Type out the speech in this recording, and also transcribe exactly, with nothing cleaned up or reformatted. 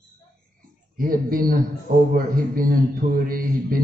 He had been over, he'd been in Puri, he'd been